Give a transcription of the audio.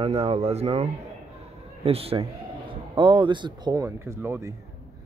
Now Leszno. Interesting. Oh, this is Poland, because Lodi.